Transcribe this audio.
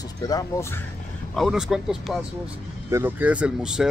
Hospedamos a unos cuantos pasos de lo que es el Museo.